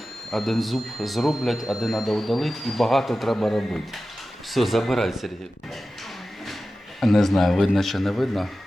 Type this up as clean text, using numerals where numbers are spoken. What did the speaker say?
Один зуб зроблять, один треба удалити, і багато треба робити. Все, забирай, Сергій. Не знаю, видно чи не видно.